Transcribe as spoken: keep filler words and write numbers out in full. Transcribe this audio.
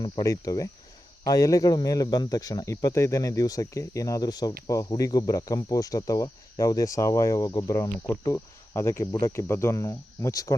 ಪಡೆಯುತ್ತವೆ. ಆ ಎಲೆಗಳು ಮೇಲೆ ಬಂದ ತಕ್ಷಣ ಇಪ್ಪತ್ತೈದನೇ ದಿವಸಕ್ಕೆ ಏನಾದರೂ ಸ್ವಲ್ಪ ಹುಡಿ ಗೊಬ್ಬರ, ಕಂಪೋಸ್ಟ್ ಅಥವಾ ಯಾವುದೇ ಸಾವಯವ ಗೊಬ್ಬರವನ್ನು ಕೊಟ್ಟು ಅದಕ್ಕೆ ಬುಡಕ್ಕೆ ಬದುವನ್ನು ಮುಚ್ಕೊಂಡು.